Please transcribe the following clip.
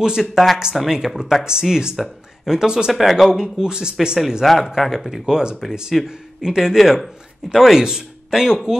Curso de táxi também, que é para o taxista. Então, se você pegar algum curso especializado, carga perigosa, perecível, entendeu? Então é isso. Tem o curso.